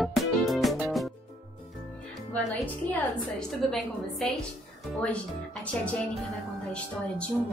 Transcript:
Boa noite, crianças! Tudo bem com vocês? Hoje, a tia Jennifer vai contar a história de um